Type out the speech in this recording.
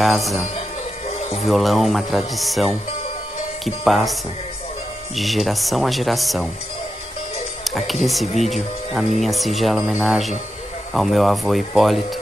Casa, o violão é uma tradição que passa de geração a geração. Aqui nesse vídeo, a minha singela homenagem ao meu avô Hipólito.